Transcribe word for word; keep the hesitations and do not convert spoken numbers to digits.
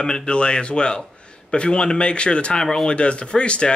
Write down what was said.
Minute delay as well. But if you wanted to make sure the timer only does the freezestat,